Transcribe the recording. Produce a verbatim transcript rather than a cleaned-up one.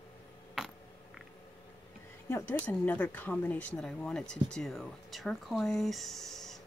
You know, there's another combination that I wanted to do. Turquoise.